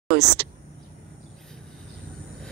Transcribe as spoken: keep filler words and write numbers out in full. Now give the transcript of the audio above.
Post.